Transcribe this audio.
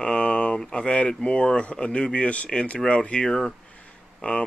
I've added more Anubias in throughout here.